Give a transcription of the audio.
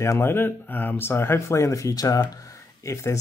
Download it. So hopefully in the future, if there's